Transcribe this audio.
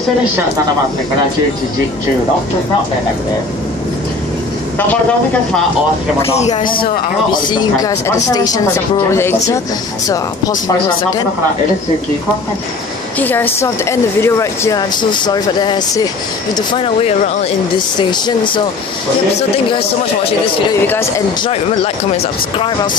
列車7番線から11時16分の連絡です。 Okay guys, so I'll be seeing you guys at the station Sapporo later. So I'll pause for a second. Okay guys, so I have to end the video right here. I'm so sorry for that. I say we have to find a way around in this station. So yep, so thank you guys so much for watching this video. If you guys enjoyed, remember to like, comment, subscribe. I'll